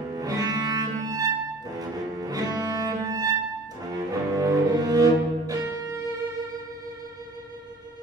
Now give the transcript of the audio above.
(no speech)